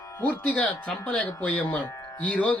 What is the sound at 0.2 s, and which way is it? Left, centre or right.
Speech, centre.